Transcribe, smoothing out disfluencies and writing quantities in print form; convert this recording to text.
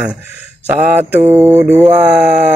Satu, dua.